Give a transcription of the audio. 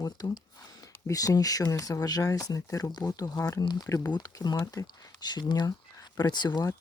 Більше ніщо не заважає знайти роботу, гарні прибутки мати щодня, працювати.